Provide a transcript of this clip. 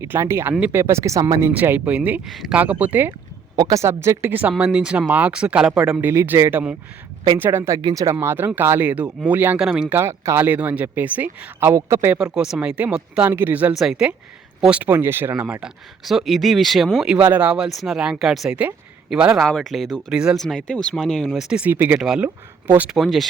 ఇట్లాంటి అన్ని పేపర్స్కి సంబంధించి అయిపోయింది. కాకపోతే ఒక సబ్జెక్ట్కి సంబంధించిన మార్క్స్ కలపడం, డిలీట్ చేయడము, పెంచడం, తగ్గించడం మాత్రం కాలేదు, మూల్యాంకనం ఇంకా కాలేదు అని చెప్పేసి ఆ ఒక్క పేపర్ కోసం అయితే మొత్తానికి రిజల్ట్స్ అయితే పోస్ట్పోన్ చేశారన్నమాట. సో ఇది విషయము. ఇవాళ రావాల్సిన ర్యాంక్ కార్డ్స్ అయితే ఇవాళ రావట్లేదు. రిజల్ట్స్ని అయితే ఉస్మానియా యూనివర్సిటీ సిపిగెట్ వాళ్ళు పోస్ట్పోన్ చేశారు.